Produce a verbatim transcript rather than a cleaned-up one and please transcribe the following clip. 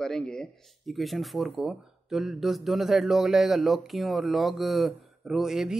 करेंगे equation four को तो दो, दोनों साइड लॉग लगेगा, लॉग क्यू और लॉग रो ए भी।